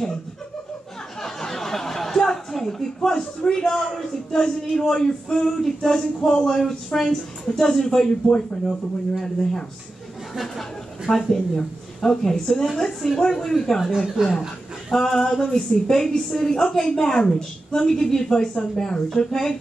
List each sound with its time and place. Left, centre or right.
1.2 s chuckle: centre
3.6 s speech: centre
4.3 s speech: centre
11.2 s speech: centre
13.9 s speech: centre
15.0 s speech: centre